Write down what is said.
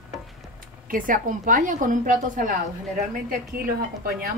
Que se acompaña con un plato salado. Generalmente aquí los acompañamos.